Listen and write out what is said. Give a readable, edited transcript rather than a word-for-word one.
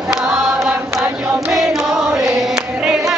Estaba en paños menores.